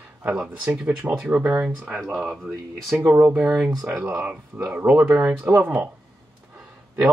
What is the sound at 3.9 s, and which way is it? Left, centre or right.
Speech, right.